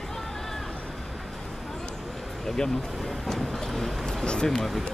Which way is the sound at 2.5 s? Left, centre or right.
Centre.